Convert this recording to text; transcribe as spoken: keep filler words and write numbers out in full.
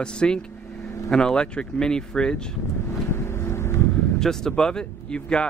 A sink, an electric mini fridge. Just above it, you've got